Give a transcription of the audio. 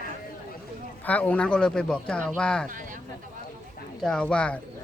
พระองค์นั้นก็เลยไปบอกเจ้าอาวาส เจ้าอาวาส